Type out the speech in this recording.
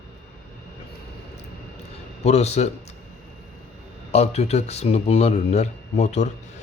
Burası aktüatör kısmında bulunan ürünler. Motor.